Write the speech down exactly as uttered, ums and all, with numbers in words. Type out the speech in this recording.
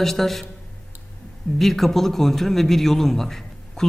Arkadaşlar, bir kapalı kontürüm ve bir yolum var.